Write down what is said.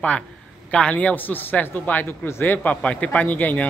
Carlinhos é o sucesso do bairro do Cruzeiro, papai. Não tem pra ninguém não.